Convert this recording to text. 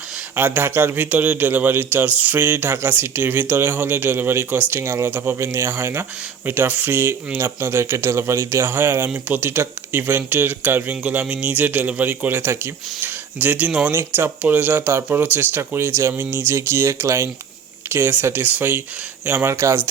আর ঢাকার ভিতরে delivery charge free, Dhaka সিটির ভিতরে হলে ডেলিভারি কস্টিং আলাদাভাবে নেওয়া হয় না, ওইটা ফ্রি আপনাদেরকে ডেলিভারি দেওয়া হয়। আর আমি প্রতিটা ইভেন্টের কার্ভিংগুলো আমি নিজে ডেলিভারি করে থাকি। যেদিন অনেক চাপ পড়ে যায় তারপরও চেষ্টা করি যে আমি নিজে গিয়ে ক্লায়েন্টকে স্যাটিসফাই আমার কাজ।